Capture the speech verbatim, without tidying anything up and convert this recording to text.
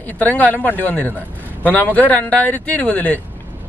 ഇത്രയും കാലം വണ്ടി വന്നിരുന്നത്. ഇപ്പൊ നമുക്ക് രണ്ടായിരത്തി ഇരുപതില്.